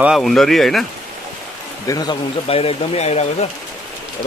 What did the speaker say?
हावा हुन्डरी होइन, देख्न सक्नुहुन्छ बाहिर एकदमै आइरहेको छ।